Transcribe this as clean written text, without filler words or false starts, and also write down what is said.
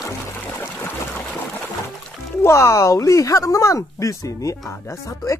Wow, lihat teman-teman. Di sini ada satu ekor.